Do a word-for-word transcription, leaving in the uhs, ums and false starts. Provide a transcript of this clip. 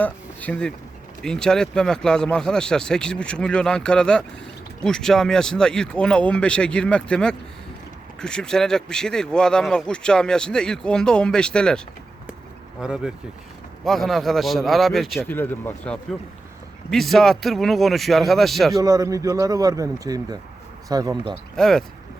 Şimdi inkar etmemek lazım arkadaşlar. sekiz buçuk milyon Ankara'da kuş camiasında ilk ona on beşe girmek demek küçümsenecek bir şey değil. Bu adamlar kuş camiasında ilk onda on beşteler. Arap erkek. Bakın arkadaşlar, Arap erkek. Çikiledim bak, şey yapıyorum. Bir saattir bunu konuşuyor arkadaşlar. Videoları videoları var benim şeyimde, sayfamda. Evet.